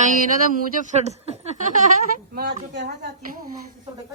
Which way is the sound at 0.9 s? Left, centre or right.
Right.